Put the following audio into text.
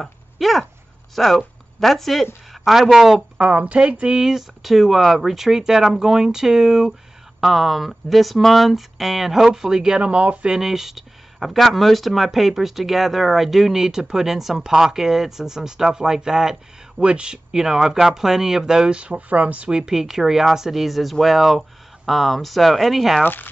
Yeah, so that's it. I will take these to a retreat that I'm going to this month and hopefully get them all finished. I've got most of my papers together. I do need to put in some pockets and some stuff like that, which, you know, I've got plenty of those from Sweet Pea Curiosities as well. So anyhow,